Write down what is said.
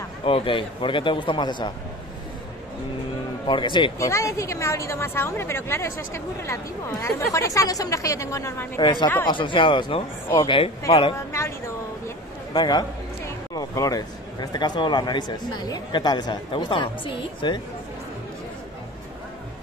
Ok, ¿por qué te gusta más esa? Porque sí. Te iba a decir que me ha olido más a hombre, pero claro, eso es que es muy relativo. A lo mejor es a los hombres que yo tengo normalmente al Exacto, lado, asociados, ¿no? Ok, vale. pero me ha olido bien. Venga. Sí. Los colores, en este caso las narices. Vale. ¿Qué tal esa? ¿Te gusta o no? Sí. ¿Sí?